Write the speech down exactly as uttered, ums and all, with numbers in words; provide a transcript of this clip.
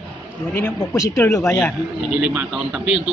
Jadi ini fokus itu dulu, Pak ya. Ya, jadi lima tahun, tapi untuk